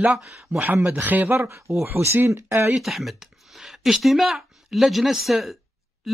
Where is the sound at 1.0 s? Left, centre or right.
Right.